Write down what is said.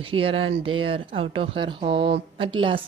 Here and there out of her home. At last.